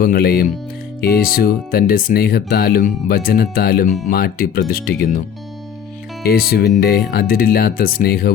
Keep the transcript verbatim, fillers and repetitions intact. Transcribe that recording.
ങ്ങളെയും യേശു തന്റെ സ്നേഹത്താലും വചനത്താലും മാറ്റി പ്രതിഷ്ഠിക്കുന്നു. യേശുവിന്റെ അതിരില്ലാത്ത സ്നേഹവും.